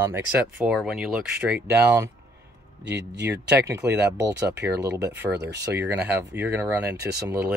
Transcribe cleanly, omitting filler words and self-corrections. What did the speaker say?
Except for when you look straight down, you're technically that bolt's up here a little bit further, so you're gonna run into some little